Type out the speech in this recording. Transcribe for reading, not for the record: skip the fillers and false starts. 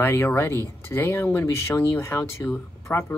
Alrighty, today I'm going to be showing you how to properly